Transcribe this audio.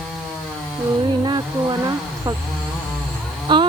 อุ้ยน่ากลัวเนาะเขา อ๋อ